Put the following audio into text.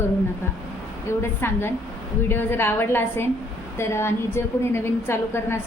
करू नका, एवढंच सांगन. व्हिडिओ जर आवडला असेल तर आणि जे कोणी नवीन चालू करणार.